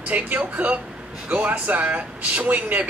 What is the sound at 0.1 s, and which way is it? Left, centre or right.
A man's voice, right.